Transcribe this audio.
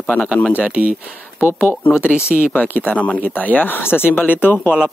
Depan akan menjadi pupuk nutrisi bagi tanaman kita ya. Sesimpel itu pola.